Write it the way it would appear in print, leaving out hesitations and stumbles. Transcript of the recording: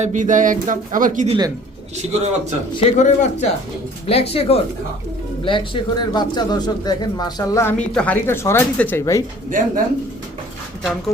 বিদায় একদম। আবার কি দিলেন? শিকড়ের বাচ্চা। শেখরের বাচ্চা, ব্ল্যাক শেখর। হ্যাঁ। ব্ল্যাক শেখরের বাচ্চা দর্শক দেখেন মাশাআল্লাহ। আমি একটু হাড়িটা সরাই দিতে চাই ভাই। দেন দেন। কারণ।